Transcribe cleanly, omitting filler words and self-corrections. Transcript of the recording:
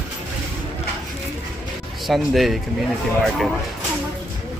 Sunday Community Market.